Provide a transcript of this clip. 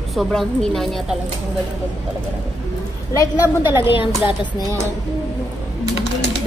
Sobrang hina niya talaga. Ang galing-galing talaga. Like, love mo talaga yung gatas na yan.